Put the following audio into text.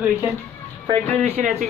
Factorisation याची.